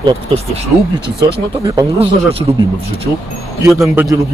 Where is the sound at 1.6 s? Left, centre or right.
Centre.